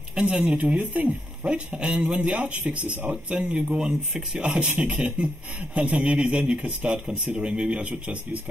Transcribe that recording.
And then you do your thing, right? And when the Arch fix is out, then you go and fix your Arch again. And then maybe then you can start considering, maybe I should just use